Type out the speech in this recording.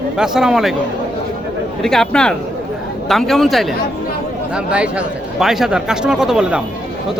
আসসালামু আলাইকুম, এটা কি আপনার? দাম কেমন চাইলেন? দাম 22,000। 22,000। কাস্টমার কত বলে দাম?